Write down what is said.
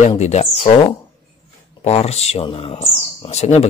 Yang tidak proporsional. Maksudnya.